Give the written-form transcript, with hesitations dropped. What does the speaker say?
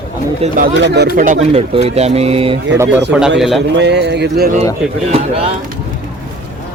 आणि इथे बाजूला बर्फ टाकून भेटतो. इथे आम्ही थोडा बर्फ टाकलेला आहे. घेतले आणि खेकडे घेतले.